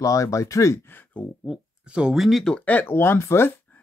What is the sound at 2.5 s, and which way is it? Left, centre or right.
Speech, left.